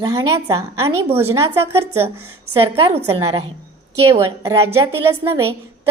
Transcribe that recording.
राहण्याचा आणि भोजनाचा खर्च सरकार उचलणार आहे. केवळ राज्यातीलच नव्हे.